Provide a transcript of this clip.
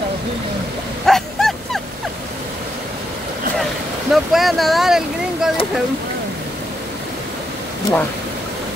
No puede nadar el gringo, dice.